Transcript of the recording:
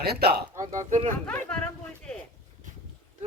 안 했다. 아, 나 들었는데. 가까이 바람 불지.